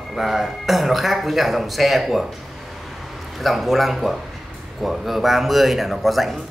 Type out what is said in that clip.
Và nó khác với cả dòng xe của cái dòng vô lăng của G30 là nó có rãnh.